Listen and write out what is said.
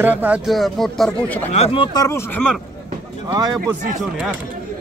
عند مول الطربوش الأحمر. عند مول الطربوش الأحمر. يا بو الزيتون يا أخي.